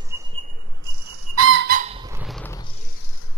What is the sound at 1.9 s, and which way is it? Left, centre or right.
Squeak, centre.